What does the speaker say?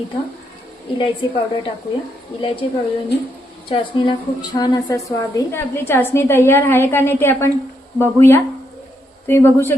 इथं इलायची पावडर टाकूया. इलायची पावडरनी चाशणीला खूप छान असा स्वाद येईल. आपली चाशणी तयार आहे का नाही ते आपण बघूया. तुम्ही बघू शकता.